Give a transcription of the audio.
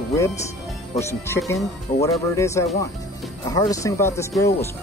Ribs or some chicken or whatever it is I want. The hardest thing about this grill was